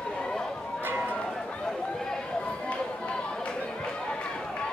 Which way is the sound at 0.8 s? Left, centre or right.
Right.